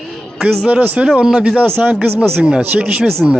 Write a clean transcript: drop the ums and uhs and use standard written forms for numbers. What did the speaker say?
Kızlara söyle, onunla bir daha sana kızmasınlar, çekişmesinler.